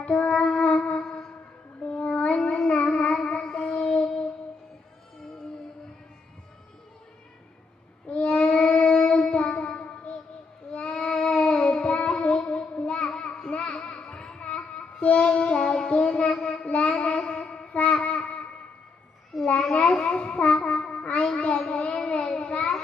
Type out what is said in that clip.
Tuha bi'unna harfatain. Yantahi la na sin sakinah la nasfa عند الميم.